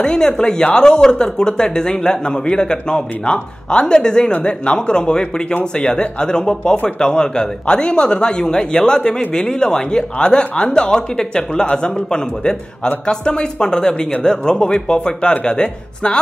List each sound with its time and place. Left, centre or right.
0.0 s a man's voice: centre
4.3 s a man's voice: left